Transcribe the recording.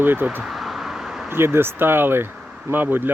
Були тут п'єдестали, мабуть, для